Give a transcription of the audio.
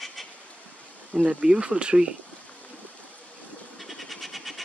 In that beautiful tree.